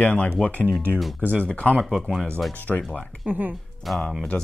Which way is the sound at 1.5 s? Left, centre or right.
Left.